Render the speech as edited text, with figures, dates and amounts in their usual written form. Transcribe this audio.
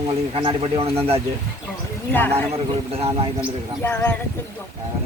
உங்களுக்கு கண்ணாடி பட்டி ஒன்று தந்தாச்சு. சாமானம் ஒரு குறிப்பிட்ட சாமான் வாங்கி தந்துருக்கிறோம். வியாபாரத்துக்கு.